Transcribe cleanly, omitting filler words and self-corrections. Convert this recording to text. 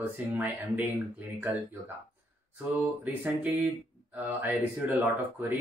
Pursuing my MD in clinical yoga. So recently I received a lot of queries.